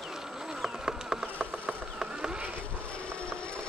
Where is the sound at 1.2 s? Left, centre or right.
Right.